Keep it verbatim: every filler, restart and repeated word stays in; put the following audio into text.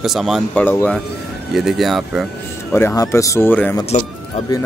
पे सामान पड़ा हुआ है, ये देखिए यहाँ पे, और यहाँ पे सो रहे हैं। मतलब अभी ना।